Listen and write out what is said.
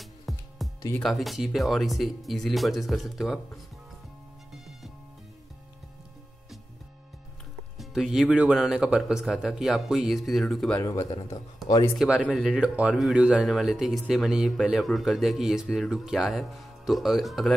तो ये काफ़ी चीप है और इसे ईजिली परचेस कर सकते हो आप। तो ये वीडियो बनाने का पर्पस क्या था कि आपको ESP32 के बारे में बताना था और इसके बारे में रिलेटेड और भी वीडियोस आने वाले थे, इसलिए मैंने ये पहले अपलोड कर दिया कि ESP32 क्या है। तो अगला।